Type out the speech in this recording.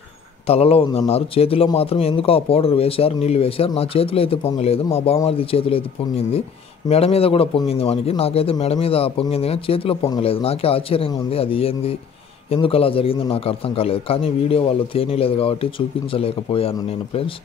తలలో ఉందన్నారు. చేతిలో మాత్రం ఎందుకో ఆ పౌడర్ వేశారు, నీళ్లు వేశారు. నా చేతిలో అయితే పొంగలేదు, మా బామర్ది చేతిలో అయితే పొంగింది. మెడ మీద కూడా పొంగింది వానికి. నాకైతే మెడ మీద పొంగింది కానీ చేతిలో పొంగలేదు. నాకే ఆశ్చర్యంగా ఉంది, అది ఏంది, ఎందుకు అలా జరిగిందో నాకు అర్థం కాలేదు. కానీ వీడియో వాళ్ళు తేనీలేదు కాబట్టి చూపించలేకపోయాను నేను ఫ్రెండ్స్.